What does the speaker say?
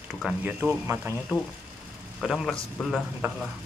Tuh kan, dia tuh matanya tuh kadang melek sebelah, entahlah.